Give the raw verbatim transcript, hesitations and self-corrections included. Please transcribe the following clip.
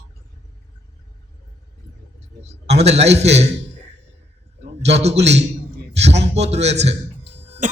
আমাদের লাইফে যতগুলি সম্পদ রয়েছে।